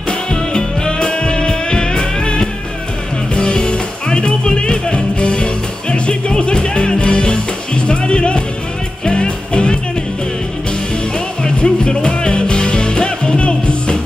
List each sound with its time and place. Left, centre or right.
0.3 s music: left
11.4 s music: left